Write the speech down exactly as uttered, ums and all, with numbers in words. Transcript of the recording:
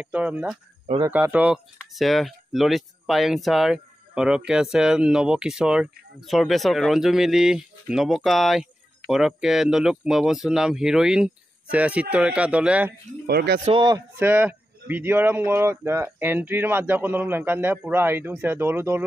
Actor amna oroke katok se Lolis Payeng sir, oroke se Nobo Kishore, Sorbeswar Ronju Mili, Nobokai, oroke noluk mabon sunam heroine se Chitrarekha Doley, oroke so se video ram ngo entry ram aja ko nolum lengkan ne pura aidung se dolu dolu.